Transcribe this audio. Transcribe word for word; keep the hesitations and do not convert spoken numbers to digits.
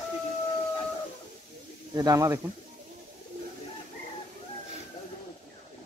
এই ডানা দেখুন।